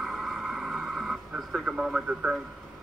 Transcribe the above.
Just take a moment to thank